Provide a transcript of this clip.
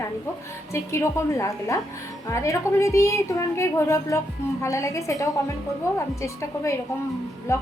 জানবো যে কীরকম লাগলা। আর এরকম যদি তোমাকে ঘরোয়া ব্লগ ভালো লাগে সেটাও কমেন্ট করবো, আমি চেষ্টা করবো এরকম ব্লগ।